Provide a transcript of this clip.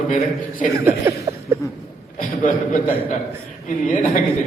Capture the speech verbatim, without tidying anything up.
ಬೇರೆ ಸೇರಿದ್ದಾರೆ. ಗೊತ್ತಾಯ್ತಾ? ಇದು ಏನಾಗಿದೆ?